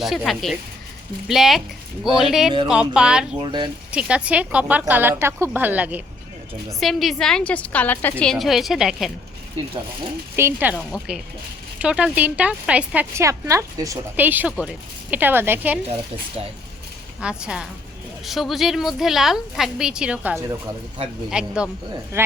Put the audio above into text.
থাকে। Black, golden, copper. Golden. ঠিক আছে, কপার কালারটা খুব ভালো লাগে। Same design, just কালারটা চেঞ্জ হয়েছে, দেখেন। তিনটা রং। তিনটা রং, ওকে। টোটাল তিনটা, প্রাইস থাকছে আপনার 2300 টাকা। 2300 করে। এটা আবার দেখেন। এটা আরেকটা স্টাইল। আচ্ছা, সবুজের মধ্যে লাল থাকবেই চিরকাল। চিরকাল এটা থাকবেই। একদম। হ্যাঁ।